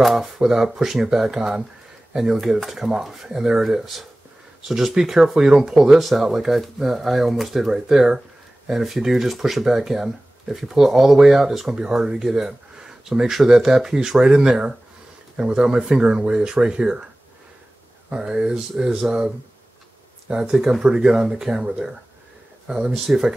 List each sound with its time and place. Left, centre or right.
0.0 s speech: centre
2.6 s speech: centre
18.2 s speech: centre
20.3 s speech: centre